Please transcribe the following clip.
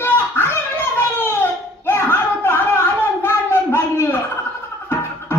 હાલી વિયા ગઈ. એ હારું તો હાલો, હાલો, જાન લઈને ભાગવી.